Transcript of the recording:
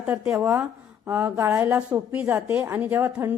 तर तेव्हा गाळायला सोपी जाते आणि जेव्हा थंड.